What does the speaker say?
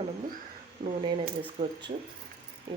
మనము నూనె అయినా వేసుకోవచ్చు.